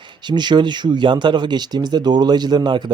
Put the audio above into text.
Şimdi şöyle şu yan tarafa geçtiğimizde doğrulayıcıların arkadaşlar.